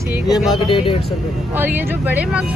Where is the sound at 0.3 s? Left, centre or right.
Centre.